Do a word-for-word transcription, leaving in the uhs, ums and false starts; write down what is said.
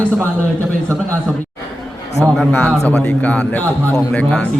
เทศบาลเลยจะเป็นสำนักงานสวัสดิ สำนักงานสวัสดิการและคุ้มครองแรงงาน